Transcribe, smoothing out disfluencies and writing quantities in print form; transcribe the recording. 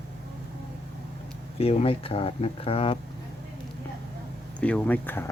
ฟิวไม่ขาดนะครับ ฟิวไม่ขาด